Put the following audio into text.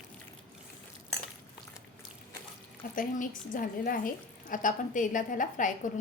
आता हे मिक्स झालेलं आहे. आता आपण तेलात ह्याला फ्राय करून.